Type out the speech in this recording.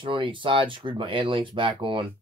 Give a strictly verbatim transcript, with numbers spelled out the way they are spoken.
On each side, screwed my end links back on.